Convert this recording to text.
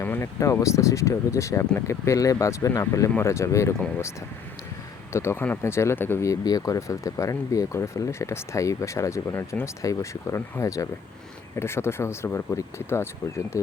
এমন একটা অবস্থা সৃষ্টি হবে যে সে আপনাকে পেলে বাঁচবে, না পেলে মরে যাবে, এরকম অবস্থা। তো তখন আপনি চাইলে তাকে বিয়ে করে ফেলতে পারেন। বিয়ে করে ফেললে সেটা স্থায়ী বা সারা জীবনের জন্য স্থায়ী বশীকরণ হয়ে যাবে। এটা শত সহস্রবার পরীক্ষিত আজ পর্যন্ত।